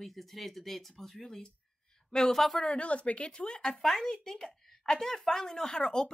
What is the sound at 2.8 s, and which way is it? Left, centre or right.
Speech, left.